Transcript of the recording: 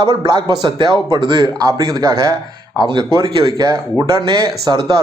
Level black Bastar தேவைப்படுது அப்படிங்கிறதுக்காக அவங்க கோரிக்கை வைக்க உடனே சர்தார்.